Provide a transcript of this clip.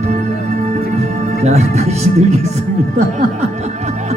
자, 다시 들겠습니다.